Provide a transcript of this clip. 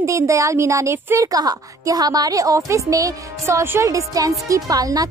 दीनदयाल मीना ने फिर कहा कि हमारे ऑफिस में सोशल डिस्टेंस की पालना।